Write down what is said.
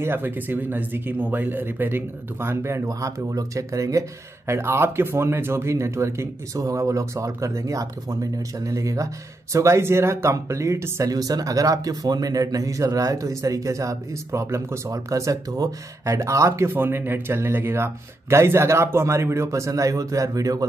या फिर किसी भी नज़दीकी मोबाइल रिपेयरिंग दुकान पे, एंड वहाँ पे वो लोग चेक करेंगे एंड आपके फ़ोन में जो भी नेटवर्किंग इशू होगा वो लोग सॉल्व कर देंगे, आपके फ़ोन में नेट चलने लगेगा। सो गाइज ये रहा कंप्लीट सोल्यूशन। अगर आपके फ़ोन में नेट नहीं चल रहा है तो इस तरीके से आप इस प्रॉब्लम को सॉल्व कर सकते हो एंड आपके फ़ोन में नेट चलने लगेगा। गाइज अगर आपको हमारी वीडियो पसंद आई हो तो यार वीडियो को